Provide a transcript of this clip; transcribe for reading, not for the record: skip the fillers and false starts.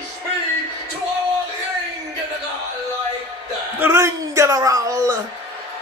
Speak to our ring general like that? The ring general.